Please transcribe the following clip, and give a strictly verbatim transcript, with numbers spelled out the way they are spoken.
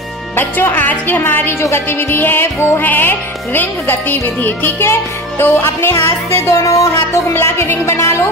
बच्चों, आज की हमारी जो गतिविधि है वो है रिंग गतिविधि, ठीक है। तो अपने हाथ से दोनों हाथों को मिला के रिंग बना लो।